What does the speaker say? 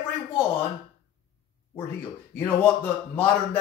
Every one were healed. You know what the modern